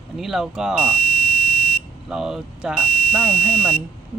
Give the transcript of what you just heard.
อันนี้เราจะตั้งให้มัน